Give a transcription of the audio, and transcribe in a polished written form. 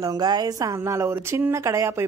Guys. அதனால ஒரு சின்ன கடையாக போய்.